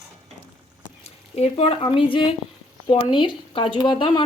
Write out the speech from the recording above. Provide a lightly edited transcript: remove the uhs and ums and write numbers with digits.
এরপর আমি যে পনির, কাজু বাদাম আর